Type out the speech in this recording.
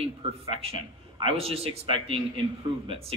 Perfection. I was just expecting improvement.